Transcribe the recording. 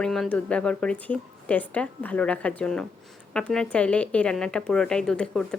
পরিমাণ দুধ ব্যবহার করেছি টেস্টটা ভালো রাখার জন্য। আপনারা চাইলে এই রান্নাটা পুরোটাই দুধে করতে।